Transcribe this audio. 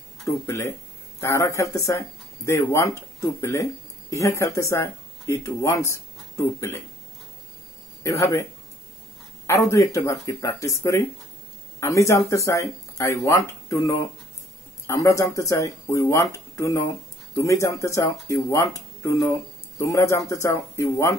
to play. তাহারা খেলতে চায়, They want to play. ইহা খেলতে চায়, It wants to play. এভাবে আরো দুই একটা বাক্য প্র্যাকটিস করি। আমি জানতে চাই, I want to know. আমরা জানতে চাই, We want to know. তুমি জানতে চাও, You want to know. তোমরা জানতে চাও, You want.